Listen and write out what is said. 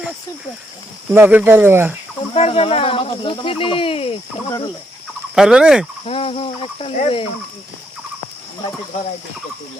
না, তুমি পারবে না। পারবে না, দুথিলি। পারবে না। হ্যাঁ, একটা নেবে।